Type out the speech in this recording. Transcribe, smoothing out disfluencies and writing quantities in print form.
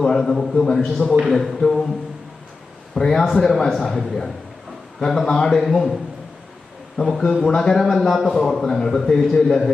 നമുക്ക് മനുഷ്യ സമൂഹത്തിൽ ഏറ്റവും പ്രയാസകരമായ സാഹചര്യമാണ്. കാരണം നാടെങ്ങും നമുക്ക് ഗുണകരമല്ലാത്ത പ്രവർത്തനങ്ങൾ, പ്രത്യേകിച്ച്.